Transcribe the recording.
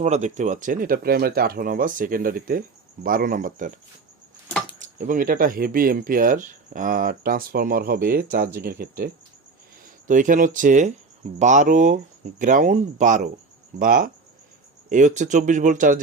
ট্রান্সফরমারটা দেখতে পাচ্ছেন, এটা প্রাইমারিতে 18 নম্বর, সেকেন্ডারিতে 12 নম্বর তার। এবং এটা একটা heavy ampere transformer হবে চার্জিংয়ের ক্ষেত্রে। তো এখানে হচ্ছে 12 গ্রাউন্ড 12 বা এই হচ্ছে 24 ভোল্ট।